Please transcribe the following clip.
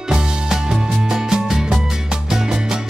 (no speech)